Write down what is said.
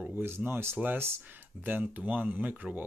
With noise less than 1 microvolt.